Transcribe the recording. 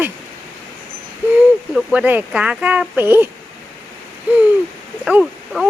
ลุกบ่ได้ ขาคาเป เอ้า เอ้า